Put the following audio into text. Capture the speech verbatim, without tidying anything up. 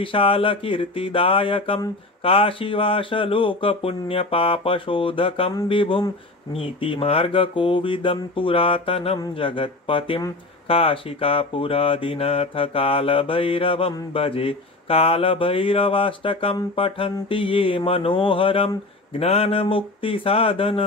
विशालकीर्तिदायकं काशीवासलोकपुण्यपापशोधकं विभुं नीतिमार्गकोविदं पुरातनं जगत्पतिं काशिकापुराधिनाथ कालभैरवं भजे। कालभैरवाष्टकं पठन्ति ये मनोहरं ज्ञानमुक्तिसाधन।